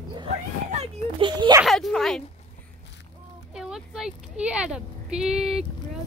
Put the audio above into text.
Yeah, it's fine. It looks like he had a big brother.